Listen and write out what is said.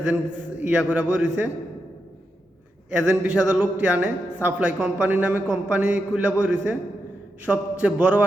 Agent ইয়া করে বই রয়েছে, এজেন্ট 20,000 লোকটি আনে, সাপ্লাই কোম্পানি নামে কোম্পানি খুললা বই রয়েছে। সবচেয়ে বড়।